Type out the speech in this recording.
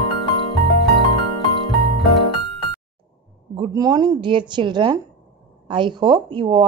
Good morning, dear children. I hope you